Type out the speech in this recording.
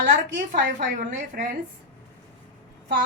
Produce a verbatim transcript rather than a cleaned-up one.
కలర్కి five five ఉన్నాయి friends.